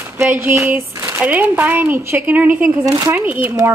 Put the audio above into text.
Veggies. I didn't buy any chicken or anything because I'm trying to eat more